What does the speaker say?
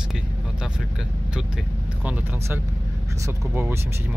Вот Африка Туты. Honda Transalp 600 кубов 87.